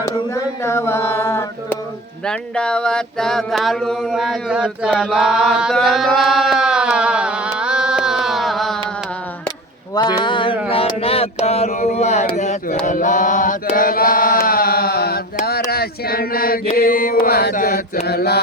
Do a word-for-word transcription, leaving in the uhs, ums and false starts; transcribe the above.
दंडवत. दंडवत घालू आज चला चला, वंदन करू आज चला चला, दर्शन घेऊ आज चला.